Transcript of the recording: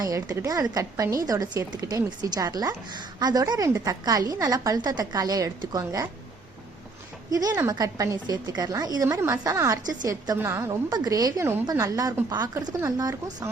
எடுத்துக்கிட்டு அதை கட் பண்ணி இதோட சேர்த்துக்கிட்டே மிக்சி ஜாரில். அதோட 2 தக்காளி நல்லா பழுத்த தக்காளியாக எடுத்துக்கோங்க. இதே நம்ம கட் பண்ணி சேர்த்துக்கலாம். இது மாதிரி மசாலா அரைச்சி சேர்த்தோம்னா ரொம்ப கிரேவியும் ரொம்ப நல்லாயிருக்கும், பார்க்குறதுக்கும் நல்லாயிருக்கும்,